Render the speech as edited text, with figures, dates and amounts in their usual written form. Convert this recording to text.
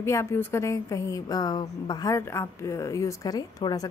भी आप यूज़ करें, कहीं बाहर आप यूज़ करें, थोड़ा सा।